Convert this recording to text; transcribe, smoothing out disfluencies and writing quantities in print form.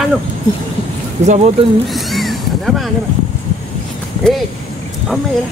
Anu. Susah foto ni. Apa, apa? Ambil lah.